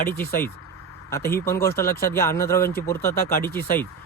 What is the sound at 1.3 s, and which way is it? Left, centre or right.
Speech, centre.